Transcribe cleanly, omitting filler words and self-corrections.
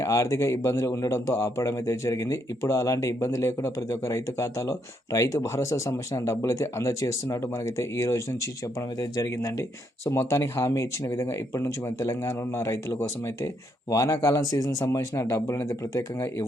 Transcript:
ఆర్థిక ఇబ్బందులు ఉండడంతో ఆపడం అయితే జరిగింది. ఇప్పుడు అలాంటి ఇబ్బంది లేకుండా ప్రతి ఒక్క రైతు ఖాతాలో రైతు భరోసా సంబంధించిన డబ్బులు అయితే అందజేస్తున్నట్టు మనకైతే ఈ రోజు నుంచి చెప్పడం అయితే జరిగిందండి. సో మొత్తానికి హామీ ఇచ్చిన విధంగా ఇప్పటి నుంచి మన తెలంగాణలో ఉన్న రైతుల కోసం అయితే వానాకాలం సీజన్ సంబంధించిన డబ్బులు అనేది ప్రత్యేకంగా.